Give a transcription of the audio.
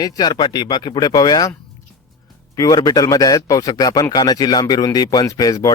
चार पाटी. बाकी पुढे पाहूया. प्युअर बिटलमध्ये आहेत. पाहू शकता आपण कानाची लांबी, रुंदी, पंच फेस, बॉडी.